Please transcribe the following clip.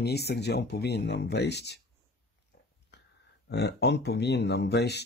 Miejsce, gdzie on powinien nam wejść. On powinien nam wejść.